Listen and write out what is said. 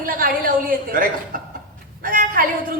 गाडी लावली येते. करेक्ट. मग काय, खाली उतरून.